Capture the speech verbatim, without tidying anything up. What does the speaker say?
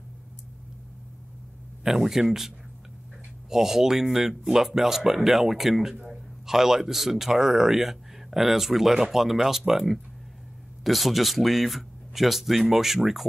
And we can, while holding the left mouse button down, we can highlight this entire area. And as we let up on the mouse button, this will just leave just the motion recording.